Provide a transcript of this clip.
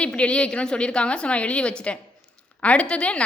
இப்படி எழுதி வைக்கணும்னு சொல்லியிருக்காங்க. ஸோ நான் எழுதி வச்சுட்டேன். அடுத்தது.